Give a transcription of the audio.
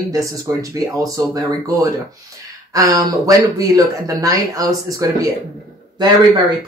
This is going to be also very good. When we look at the 9th house, it's going to be very, very